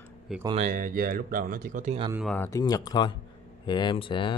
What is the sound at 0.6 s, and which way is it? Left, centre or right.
Speech, right.